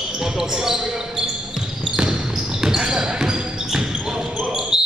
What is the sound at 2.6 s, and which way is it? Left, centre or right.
Basketball bounce, right.